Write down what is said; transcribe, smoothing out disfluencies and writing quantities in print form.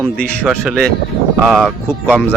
দৃশ্য আসলে খুব কম।